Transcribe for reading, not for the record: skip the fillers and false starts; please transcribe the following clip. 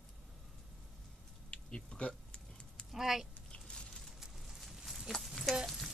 一服。はい。一服。